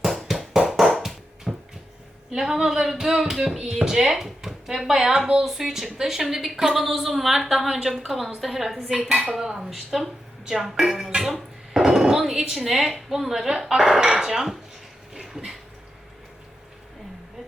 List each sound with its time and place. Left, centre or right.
0.0 s bouncing: centre
2.3 s a woman's voice: centre
9.0 s speech: centre
11.3 s dishes: centre
12.3 s speech: centre
13.6 s speech: centre
13.8 s speech: centre
15.1 s a sound: centre